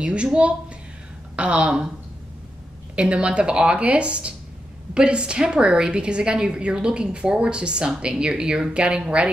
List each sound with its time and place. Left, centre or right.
0.0 s a woman's voice: right
3.0 s a woman's voice: right